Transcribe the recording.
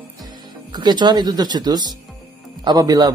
Kekecohan itu tercetus apabila